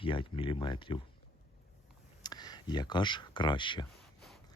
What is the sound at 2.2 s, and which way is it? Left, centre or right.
Speech, centre.